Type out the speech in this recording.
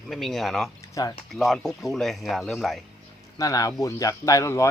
ไม่มีเหงื่อเนาะ ใช่ ร้อนปุ๊บรู้เลยเหงื่อเริ่มไหล หน้าหนาวบ่นอยากได้ร้อนๆ